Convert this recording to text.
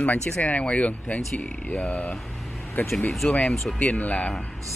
Bánh chiếc xe này ngoài đường thì anh chị cần chuẩn bị giúp em số tiền là.